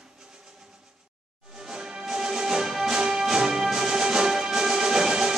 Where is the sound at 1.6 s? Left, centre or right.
Centre.